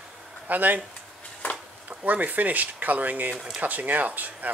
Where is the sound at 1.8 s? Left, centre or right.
Right.